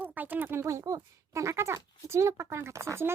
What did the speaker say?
오빠 2.0 멘보이고 일단 아까 저 지민 오빠 거랑 같이 지난.